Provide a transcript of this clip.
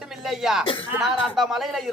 இல்லையா, நான் அந்த மலையில.